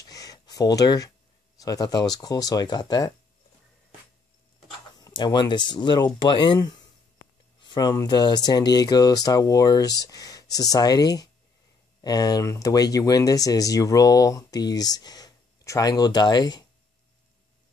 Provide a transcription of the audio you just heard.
folder. So I thought that was cool, so I got that. I won this little button from the San Diego Star Wars Society. And the way you win this is you roll these triangle die.